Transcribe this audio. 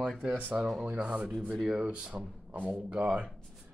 Like this. I don't really know how to do videos. I'm an old guy.